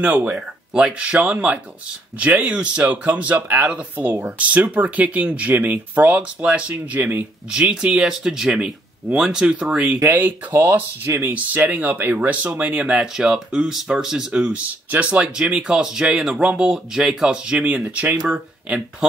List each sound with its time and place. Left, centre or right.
0.0 s speech: centre
7.5 s speech: centre